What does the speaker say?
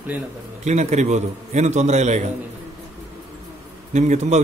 ಕ್ಲೀನಾಗಿ ಕರಿಬೋದು, ಏನು ತೊಂದರೆ ಇಲ್ಲ ಈಗ ನಿಮಗೆ ತುಂಬ.